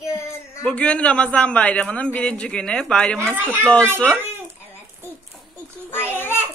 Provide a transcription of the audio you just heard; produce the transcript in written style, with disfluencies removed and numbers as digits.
Bugün Ramazan Bayramı'nın birinci günü. Bayramınız kutlu olsun. Evet.